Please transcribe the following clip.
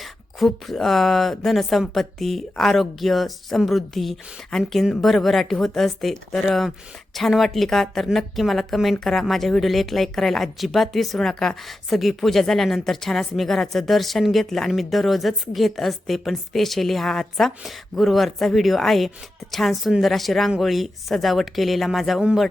खूप धनसंपत्ती, आरोग्य, समृद्धी आणखीन भरभराटी होत असते. तर छान वाटली का? तर नक्की मला कमेंट करा. माझ्या व्हिडिओला एक लाईक करायला अजिबात विसरू नका. सगळी पूजा झाल्यानंतर छान असं मी घराचं दर्शन घेतलं आणि मी दररोजच घेत असते, पण स्पेशली हा आजचा गुरुवारचा व्हिडिओ आहे. तर छान सुंदर अशी रांगोळी सजावट केलेला माझा उंबर.